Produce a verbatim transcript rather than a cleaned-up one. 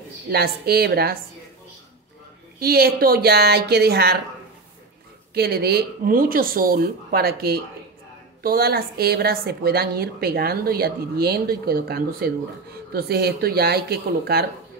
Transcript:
Las hebras. Y esto ya hay que dejar que le dé mucho sol para que todas las hebras se puedan ir pegando y adhiriendo y colocándose dura. Entonces esto ya hay que colocar.